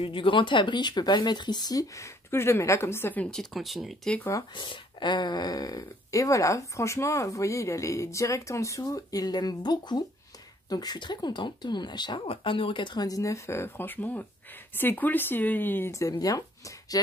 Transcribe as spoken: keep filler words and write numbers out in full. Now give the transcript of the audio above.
Du grand abri, je peux pas le mettre ici. Du coup, je le mets là, comme ça, ça fait une petite continuité, quoi. Euh, et voilà, franchement, vous voyez, il est allé direct en dessous. Il l'aime beaucoup. Donc, je suis très contente de mon achat. un euro quatre-vingt-dix-neuf, euh, franchement, c'est cool si ils aiment bien. J'ai